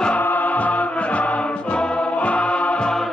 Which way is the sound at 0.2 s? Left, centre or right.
Left.